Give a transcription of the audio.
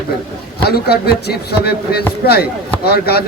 আলু কাটবে, চিপস হবে, ফ্রেঞ্চ ফ্রাই আর গাজর।